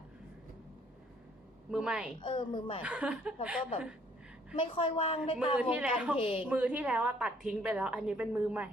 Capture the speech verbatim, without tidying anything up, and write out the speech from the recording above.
มือใหม่ เออมือใหม่ แล้วก็แบบ ไม่ค่อยว่างได้ มือ ตามวงการ ที่แล้ว เพลง มือที่แล้วอะตัดทิ้งไปแล้ว อันนี้เป็นมือใหม่